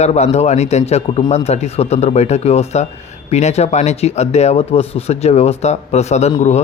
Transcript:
बांधव आणि त्यांच्या कुटुंबांसाठी स्वतंत्र बैठक व्यवस्था, पिण्याच्या पाण्याची अद्ययावत व सुसज्ज व्यवस्था, प्रसाधनगृह.